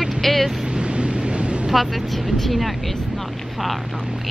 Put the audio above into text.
Is positive, Tina is not far away.